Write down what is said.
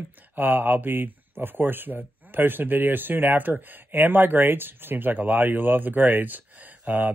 I'll be, of course, posting a video soon after, and my grades. Seems like a lot of you love the grades.